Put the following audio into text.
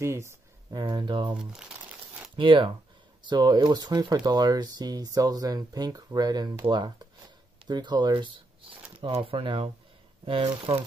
And yeah, so it was $25. He sells in pink, red, and black. Three colors for now. And from